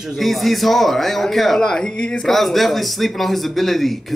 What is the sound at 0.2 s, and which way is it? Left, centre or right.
Speech, centre.